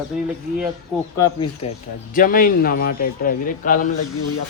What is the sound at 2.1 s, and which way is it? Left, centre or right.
A man's voice, left.